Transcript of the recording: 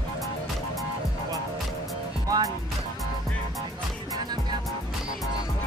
One.